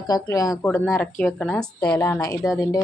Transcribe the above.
ഒക്കെ കൊടുന്ന് ഇറക്കി വെക്കണ സ്ഥലമാണ് ഇത്. അതിന്റെ.